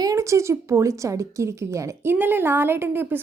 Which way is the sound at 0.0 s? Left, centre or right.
Right.